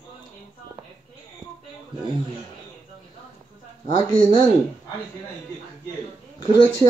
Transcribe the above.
아기는 아니 걔는 이게 그게 그렇지.